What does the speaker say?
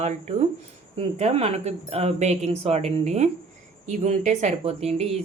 Salt, ఇంకా మనకు baking soda అండి. ఇవి ఉంటే సరిపోతుంది.